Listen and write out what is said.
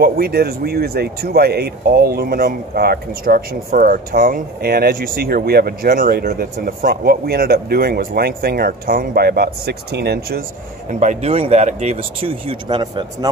What we did is we use a 2x8 all aluminum construction for our tongue, and as you see here, we have a generator that's in the front. What we ended up doing was lengthening our tongue by about 16 inches, and by doing that, it gave us two huge benefits.